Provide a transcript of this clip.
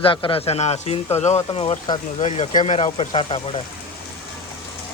મજા કરે છે. અને આ સીન તો જોવો તમે વરસાદનું, જોઈ લો, કેમેરા ઉપર છાંટા પડે.